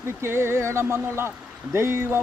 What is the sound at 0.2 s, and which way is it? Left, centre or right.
Speech, right.